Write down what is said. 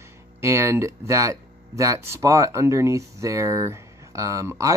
And that spot underneath their